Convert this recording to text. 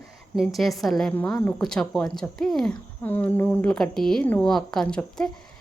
నేను చేస్తాలేమ్మా నువ్వు కూర్చోపో అని చెప్పి, నువ్వు ఉండలు కట్టి నువ్వు అక్క అని చెప్తే.